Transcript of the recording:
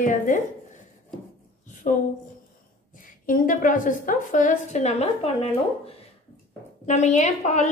கிடையாது. ஸோ இந்த ப்ராசஸ் தான் ஃபர்ஸ்ட் நம்ம பண்ணணும். நம்ம ஏன் பால்